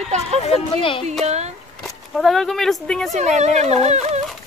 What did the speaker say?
Alam mo na eh. Matagal kumilos din yan si Nene, no?